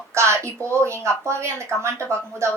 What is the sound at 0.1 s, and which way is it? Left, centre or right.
A child's voice, right.